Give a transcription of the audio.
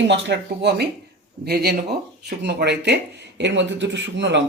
এই মশলাটুকু আমি ভেজে নেব শুকনো কড়াইতে। এর মধ্যে দুটো শুকনো লঙ্কা।